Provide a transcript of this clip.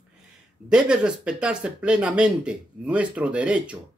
Debe respetarse plenamente nuestro derecho.